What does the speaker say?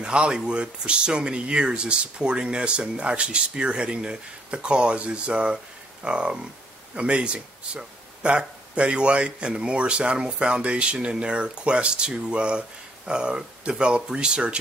Hollywood for so many years is supporting this and actually spearheading the cause is amazing. So back Betty White and the Morris Animal Foundation in their quest to develop research.